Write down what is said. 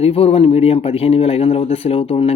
341 medium 15,500 వద్ద sale అవుతూ ఉండగా.